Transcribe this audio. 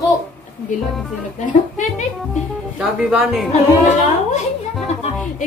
Ko. Gilo, magsilog na. Chubby Bunny. Laway.